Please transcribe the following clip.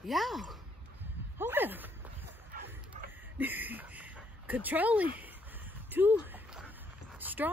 Y'all, hold up. Controlling too strong.